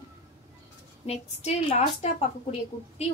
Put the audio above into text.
Next லாஸ்ட்டாக பார்க்கக்கூடிய குர்த்தி.